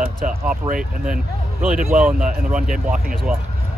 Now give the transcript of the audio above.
to operate, and then really did well in the run game blocking as well.